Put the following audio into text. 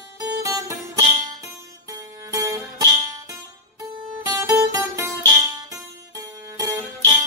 (no speech)